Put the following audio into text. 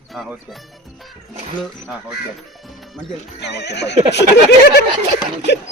Okay. Blue. Okay. மஞ்சள். Okay, bye.